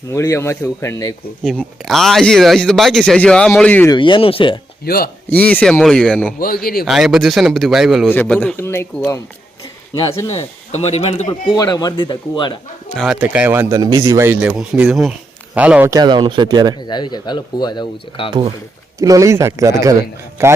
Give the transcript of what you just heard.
મૂળિયામાંથી ઉખાડી નાખ્યું. આ હજી તો બાકી છે, હજી આ મળ્યું રહ્યું એનું છે. લ્યો. ઈ છે મળ્યું એનું. બહુ કીધી. આ એ બધું છે ને, બધું વાઇવેલું છે બધા. પૂરું કરી નાખ્યું આમ. ના છે ને, તમારી મહેનત ઉપર કુવાડા મારી દીધા, કુવાડા. હા, તે કાંઈ વાંધો નહીં, બીજી વાઈ લેવું, બીજું હું. હાલો, હવે ક્યાં જવાનું છે અત્યારે? આવી છે, હાલો ભુવા જવું છે, કામ છે થોડુંક. કિલો લઈ જા ઘરે. ઘરે.